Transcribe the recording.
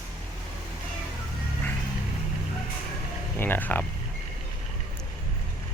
นี่นะครับ